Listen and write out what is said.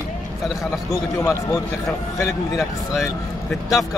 מצד אחד לחגוג את יום העצמאות, כי אנחנו חלק ממדינת ישראל, ודווקא